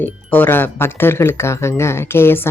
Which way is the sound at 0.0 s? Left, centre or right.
Left.